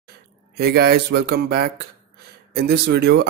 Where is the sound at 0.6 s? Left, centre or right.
Right.